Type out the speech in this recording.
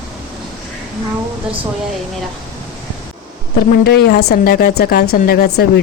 हाँ, उधर सोया है मेरा. तर मंडळी, हा संध्याकाळचा, काल संध्याकाळचा व्हिडिओ.